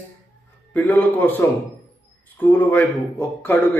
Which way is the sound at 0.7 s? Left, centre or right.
Centre.